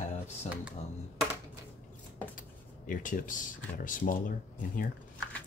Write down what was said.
Have some ear tips that are smaller in here.